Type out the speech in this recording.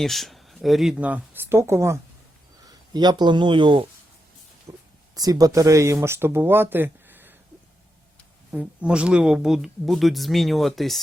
Ніж рідна стокова. Я планую ці батареї масштабувати. Можливо, будуть змінюватись.